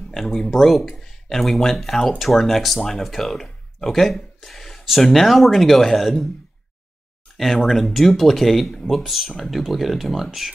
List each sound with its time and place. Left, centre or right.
0.1 s speech: centre
7.3 s speech: centre